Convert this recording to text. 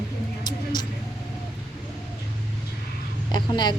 এখন এক